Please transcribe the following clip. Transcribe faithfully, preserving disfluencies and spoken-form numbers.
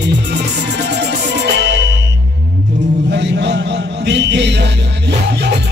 तू है माँ दिल की रानी।